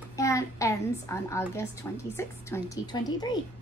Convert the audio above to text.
And ends on August 26, 2023.